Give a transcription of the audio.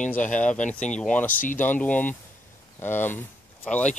I have, anything you want to see done to them. If I like